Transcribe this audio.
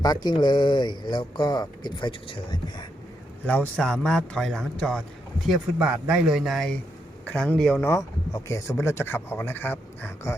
Parking เลยแล้วก็ปิดไฟฉุกเฉิน เราสามารถถอยหลังจอดเทียบฟุตบาทได้เลยในครั้งเดียวเนาะโอเค สมมติเราจะขับออกนะครับก็